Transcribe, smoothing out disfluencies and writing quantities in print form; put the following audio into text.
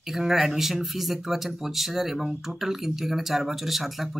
এখানকার admission fees দেখতে পাচ্ছেন 25,000 এবং টোটাল কিন্তু এখানে 4 বছরে 7 লাখ।